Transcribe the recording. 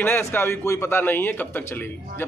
है, इसका अभी कोई पता नहीं है कब तक चलेगी। जब।